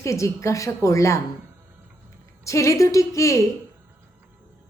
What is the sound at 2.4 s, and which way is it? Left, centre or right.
A woman's voice, left.